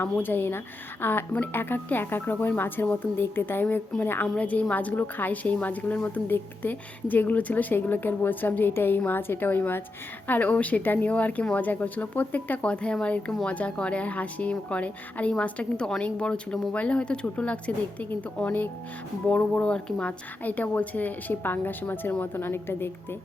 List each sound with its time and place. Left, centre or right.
0.0 s a woman's voice: left